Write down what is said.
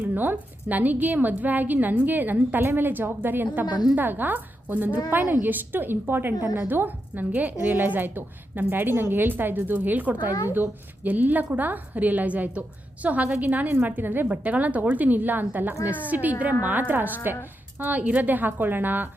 ನನಗೆ ಮದುವೆ ಆಗಿ ನನಗೆ ನನ್ನ ತಲೆ ಮೇಲೆ ಜವಾಬ್ದಾರಿ ಅಂತ ಬಂದಾಗ ಒಂದೊಂದು ರೂಪಾಯಿನ ಎಷ್ಟು ಇಂಪಾರ್ಟೆಂಟ್ ಅನ್ನೋದು ನನಗೆ ರಿಯಲೈಸ್ ಆಯಿತು. ನಮ್ಮ ಡ್ಯಾಡಿ ನನಗೆ ಹೇಳ್ತಾ ಇದ್ದಿದ್ದು, ಹೇಳ್ಕೊಡ್ತಾ ಇದ್ದಿದ್ದು ಎಲ್ಲ ಕೂಡ ರಿಯಲೈಸ್ ಆಯಿತು. ಸೊ ಹಾಗಾಗಿ ನಾನೇನು ಮಾಡ್ತೀನಿ ಅಂದರೆ, ಬಟ್ಟೆಗಳನ್ನ ತೊಗೊಳ್ತೀನಿ, ಇಲ್ಲ ಅಂತಲ್ಲ, ನೆಸೆಸಿಟಿ ಇದ್ದರೆ ಮಾತ್ರ ಅಷ್ಟೇ. ಇರೋದೇ ಹಾಕೊಳ್ಳೋಣ.